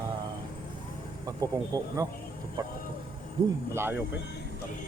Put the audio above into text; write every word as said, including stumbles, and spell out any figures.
Magpupungko, no? Ito part na to. Doon, malayo pa eh.